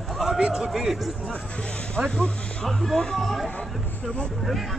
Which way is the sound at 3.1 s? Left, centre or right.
Centre.